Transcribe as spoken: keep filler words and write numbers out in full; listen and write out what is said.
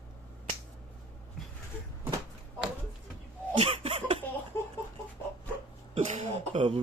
Abi.